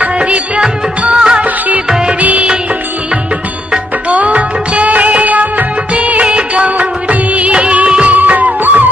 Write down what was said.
Hari Brahma Shivari. Om Jai Ambe Gauri.